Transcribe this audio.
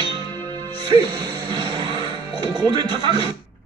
せい、ここで戦う。